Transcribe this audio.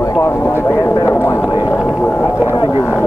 Bottom line, they had better wine. I think it was.